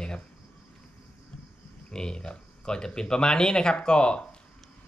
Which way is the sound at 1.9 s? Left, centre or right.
Left.